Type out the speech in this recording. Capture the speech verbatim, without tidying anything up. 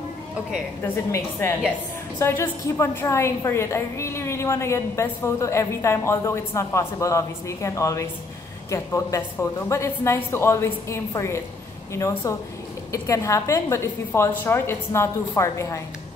Okay. Does it make sense? Yes. So I just keep on trying for it. I really, really want to get best photo every time, although it's not possible, obviously. You can't always get best photo, but it's nice to always aim for it, you know? So it can happen, but if you fall short, it's not too far behind.